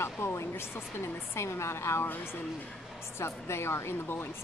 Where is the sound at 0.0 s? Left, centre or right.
Left.